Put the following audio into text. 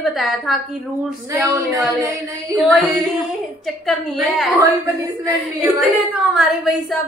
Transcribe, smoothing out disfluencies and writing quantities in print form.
बताया था कि रूल्स क्या होने वाले हैं। नहीं, कोई चक्कर नहीं है, कोई पनिशमेंट नहीं है। इतने तो हमारे भाई साहब।